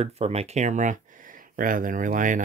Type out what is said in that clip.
For my camera rather than relying